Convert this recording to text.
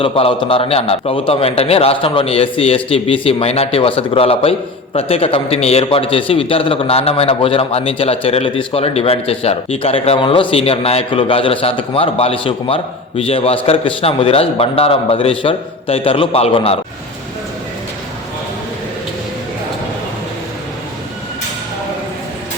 పాలవుతున్నారని అన్నారు. ప్రభుత్వం వెంటనే రాష్ట్రంలోని SC, ST, BC, minority వసతి గృహాలపై ప్రత్యేక కమిటీని ఏర్పాటు చేసి విద్యార్థులకు నాణ్యమైన భోజనం అందించేలా చర్యలు తీసుకోవాలని డిమాండ్ చేశారు. ఈ కార్యక్రమంలో సీనియర్ నాయకులు గాజుల శాంతకుమార్, బాలి శివకుమార్, విజయభాస్కర్, కృష్ణ ముదిరాజ్, బండారం భద్రేశ్వర్ తదితరులు పాల్గొన్నారు.